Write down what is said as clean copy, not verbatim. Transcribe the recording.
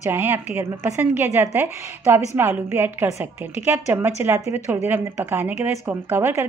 चाहें आपके घर में पसंद किया जाता है तो आप इसमें आलू भी ऐड कर सकते हैं, ठीक है। आप चम्मच चलाते हुए थोड़ी देर हमने पकाने के बाद इसको हम कवर कर।